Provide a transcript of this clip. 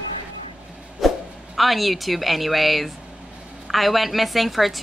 On YouTube anyways. I went missing for 2